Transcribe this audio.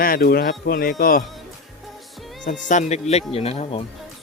น่าดูนะครับ พวกนี้ก็ สั้นๆ เล็กๆอยู่นะครับผม